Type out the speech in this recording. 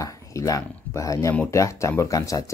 Hilang. Bahannya mudah, campurkan saja.